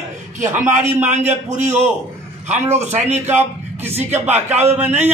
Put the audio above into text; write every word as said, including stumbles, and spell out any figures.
कि हमारी मांगे पूरी हो। हम लोग सैनिक अब किसी के बहकावे में नहीं।